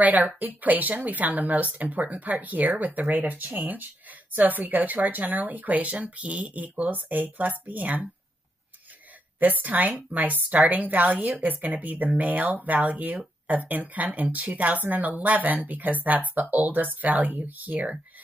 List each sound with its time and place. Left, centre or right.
0.0 s speech: right
9.4 s speech: right